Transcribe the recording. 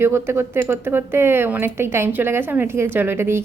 করতে করতে করতে করতে অনেকটাই টাইম চলে গেছে। আমরা ঠিক আছে চলো এটা দিয়েই।